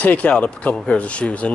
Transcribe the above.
Take out a couple pairs of shoes and